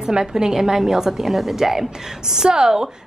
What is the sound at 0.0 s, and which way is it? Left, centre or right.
A woman's voice, centre.